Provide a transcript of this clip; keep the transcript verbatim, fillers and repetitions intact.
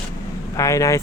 ภายใน